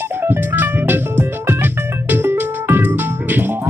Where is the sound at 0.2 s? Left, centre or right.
Right.